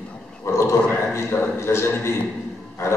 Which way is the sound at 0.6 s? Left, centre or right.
Left.